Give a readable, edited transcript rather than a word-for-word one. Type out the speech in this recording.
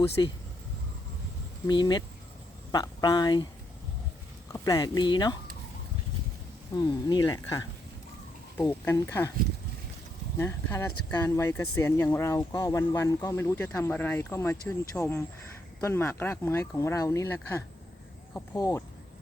สิ มีเม็ด ปะปลาย ก็แปลกดีเนาะ นี่แหละค่ะ ปลูกกันค่ะ นะข้าราชการวัยเกษียณอย่างเราก็วันๆก็ไม่รู้จะทำอะไรก็มาชื่นชม ต้นหมากรากไม้ของเรานี่แหละค่ะ ข้าวโพด